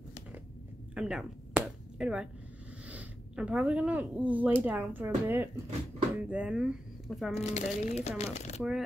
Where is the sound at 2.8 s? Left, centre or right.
Centre.